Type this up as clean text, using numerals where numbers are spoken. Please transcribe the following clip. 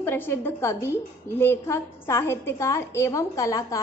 प्रसिद्ध कवि, लेखक, साहित्यकार एवं कलाकार।